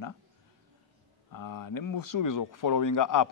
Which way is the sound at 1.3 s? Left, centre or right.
Left.